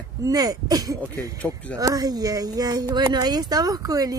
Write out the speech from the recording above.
Ne. Okey, çok güzel. Ay, ay, ay. Bueno, ahí estamos con el